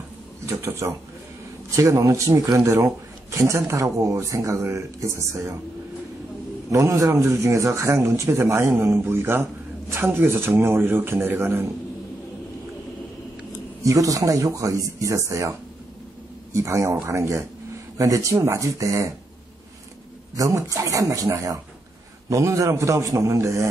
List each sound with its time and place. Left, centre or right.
0.5 s speech: right
6.7 s speech: right
13.8 s speech: right
16.5 s speech: right
20.3 s speech: right